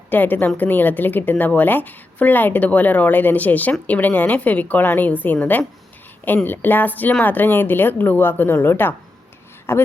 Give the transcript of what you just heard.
കറക്റ്റായിട്ട് നമുക്ക് നീളത്തിൽ കിട്ടുന്ന പോലെ ഫുള്ളായിട്ട് ഇതുപോലെ റോൾ ചെയ്തതിന് ശേഷം ഇവിടെ ഞാൻ ഫെവിക്കോളാണ് യൂസ് ചെയ്യുന്നത്. ലാസ്റ്റിൽ മാത്രമേ ഞാൻ ഇതിൽ ഗ്ലൂ ആക്കുന്നുള്ളൂ കേട്ടോ. അപ്പോൾ.